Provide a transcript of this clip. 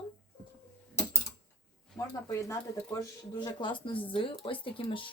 Можна поєднати також дуже класно з ось такими.